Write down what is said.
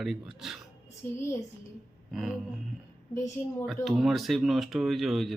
করছো। সিরিয়াসলি, বেশি মোটো। আর তোমার শেপ নষ্ট হয়েছে হয়েছে।